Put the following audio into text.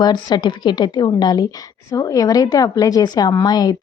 Birth certificate అయితే ఉండాలి. So ఎవరైతే అప్లై చేసే అమ్మాయి అయితే.